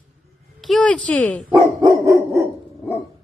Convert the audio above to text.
কি হয়েছে?